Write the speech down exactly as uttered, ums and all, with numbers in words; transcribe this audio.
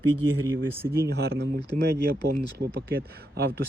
Підігріви сидінь, гарна мультимедіа, повний склопакет, авто.